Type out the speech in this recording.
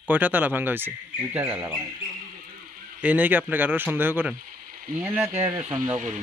কয়টা তালা ভাঙ্গা হয়েছে? দুইটা তালা ভাঙা। এই নিয়ে কি আপনি কারোর সন্দেহ করেন? নিয়ে না কে সন্দেহ করি।